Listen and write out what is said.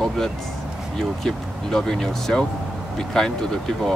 Hope that you keep loving yourself, be kind to the people.